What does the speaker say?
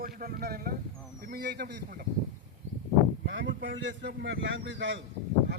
వాళ్ళు ఉన్నారు ఇలా స్విమ్మింగ్ చేసినప్పుడు తీసుకుంటాం. మామూలు పనులు చేసినప్పుడు మనకు లాంగ్వేజ్ రాదు. ఆ.